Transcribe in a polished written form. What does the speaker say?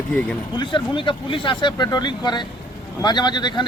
কি এখানে? পুলিশের ভূমিকা, পুলিশ আসে, পেট্রোলিং করে মাঝে মাঝে। এখানে।